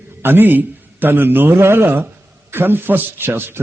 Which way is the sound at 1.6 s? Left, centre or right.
Right.